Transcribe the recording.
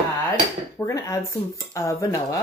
We're gonna add some vanilla.